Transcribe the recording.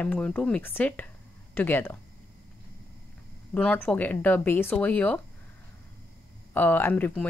I'm going to mix it together. Do not forget the base over here. I'm removing.